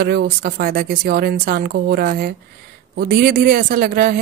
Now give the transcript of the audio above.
रहे हो उसका फ़ायदा किसी और इंसान को हो रहा है। वो धीरे धीरे ऐसा लग रहा है।